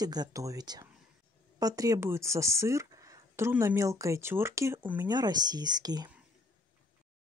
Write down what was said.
Готовить. Потребуется сыр, тру на мелкой терке, у меня российский.